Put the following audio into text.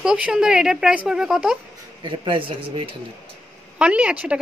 খুব সুন্দর। এটার প্রাইস পড়বে কত? এটা প্রাইস রাখা যাবে 800। অনলি 800 টাকা।